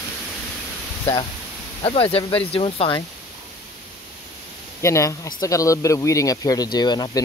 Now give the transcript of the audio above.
So, otherwise everybody's doing fine. You know, I still got a little bit of weeding up here to do, and I've been